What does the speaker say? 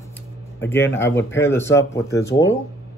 Again, I would pair this up with this oil.